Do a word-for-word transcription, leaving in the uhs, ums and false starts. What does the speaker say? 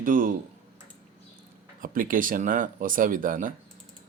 ಇದು ಅಪ್ಲಿಕೇಶನ್ನ ಹೊಸ ವಿಧಾನ.